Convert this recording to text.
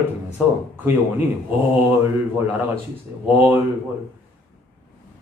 통해서 그 영혼이 월월 날아갈 수 있어요. 월월.